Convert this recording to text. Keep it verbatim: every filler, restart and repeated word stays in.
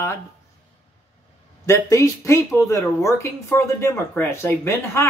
That these people that are working for the Democrats, they've been hired.